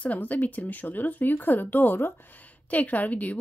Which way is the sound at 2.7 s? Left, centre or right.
Left.